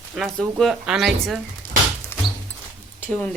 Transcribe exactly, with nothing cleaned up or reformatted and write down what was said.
आणि असं उगं आणायचं, ठेवून.